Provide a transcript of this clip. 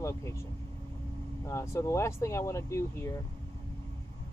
Location. So the last thing I want to do here.